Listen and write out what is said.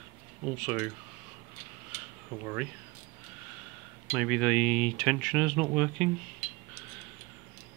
Also a worry, maybe the tensioner's not working.